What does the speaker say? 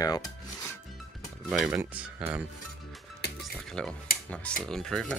Out at the moment. It's like a little nice little improvement.